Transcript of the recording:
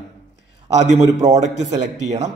ആദ്യം ഒരു product select ചെയ്യണം.